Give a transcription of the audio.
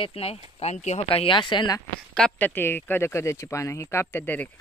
येत नाही, कारण की हो का हे असं आहे ना, कापतात ते कदची पानं, हे कापतात डायरेक्ट.